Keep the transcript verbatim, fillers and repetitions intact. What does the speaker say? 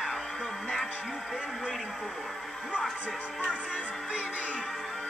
The match you've been waiting for. Roxas versus Vivi!